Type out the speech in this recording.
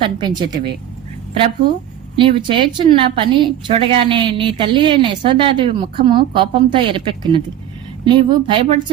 కనిపించితివి. ప్రభు, నీవు చేయుచున్న పని చూడగానే నీ తల్లి అయిన యశోదాదేవి ముఖము కోపంతో ఎరుపెక్కినది. నీవు భయపడుచు.